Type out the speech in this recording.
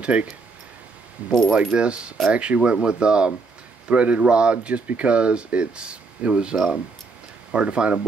Take a bolt like this. I actually went with threaded rod just because it was hard to find a